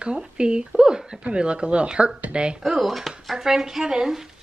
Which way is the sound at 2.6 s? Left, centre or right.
Centre.